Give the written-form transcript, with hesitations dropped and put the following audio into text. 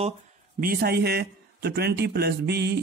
20 आई है, तो 20 plus B.